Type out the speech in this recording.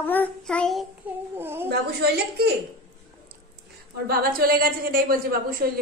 বাবু শৈলেক কি? ওর বাবা চলে গেছে সেটাই বলছে, বাবু শৈলেক।